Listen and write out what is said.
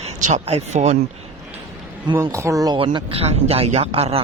ช็อป iPhone เมืองโคโลนนะคะ ใหญ่ยักษ์อลัง